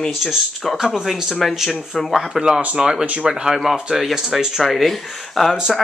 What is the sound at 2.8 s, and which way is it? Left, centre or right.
Speech, centre.